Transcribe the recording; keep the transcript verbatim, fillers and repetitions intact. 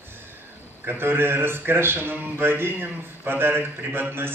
Которые раскрашенным богиням в подарок преподносят.